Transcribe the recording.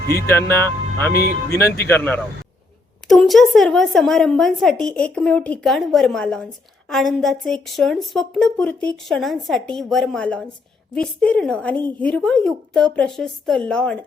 ही त्यांना आम्ही विनंती करणार आहोत. तुमच्या सर्व समारंभांसाठी एकमेव ठिकाण वर्मा लॉन्स. आनंदाचे क्षण, स्वप्नपूर्ती क्षणांसाठी वर्मा लॉन्स. विस्तीर्ण आणि हिरवळयुक्त प्रशस्त लॉन.